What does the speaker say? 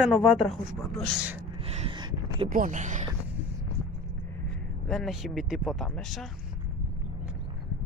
Ήταν ο βάτραχος πάντως. Λοιπόν, δεν έχει μπει τίποτα μέσα.